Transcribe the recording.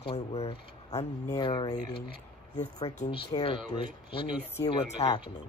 Point where I'm narrating the freaking characters when you see what's happening.